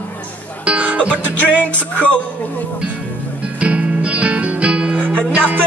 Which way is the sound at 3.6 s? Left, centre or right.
Centre.